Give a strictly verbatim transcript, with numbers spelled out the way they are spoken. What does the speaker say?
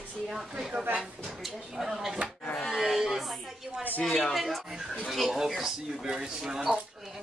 So you don't go back your dishwasher. See ya. We will hope to see you very soon. Okay.